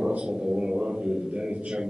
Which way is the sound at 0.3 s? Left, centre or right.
Centre.